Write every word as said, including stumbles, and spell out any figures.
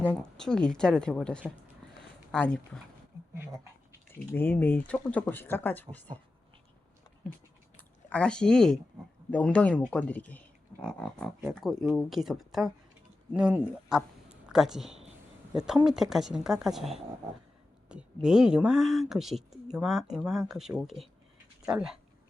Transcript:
그냥 쭉 일자로 돼버려서 안 이뻐. 매일매일 조금 조금씩 깎아주고 있어요. 아가씨, 내 엉덩이는 못 건드리게. 그래갖고 여기서부터 눈 앞까지, 턱 밑에까지는 깎아줘요. 매일 요만큼씩, 요만, 요만큼씩 오게 잘라.